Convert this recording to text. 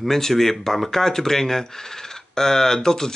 Mensen weer bij elkaar te brengen. Dat het